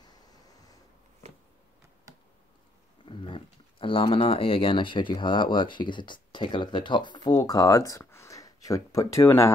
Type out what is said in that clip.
Illuminati, again, I showed you how that works. She gets to take a look at the top 4 cards. She'll put 2 in her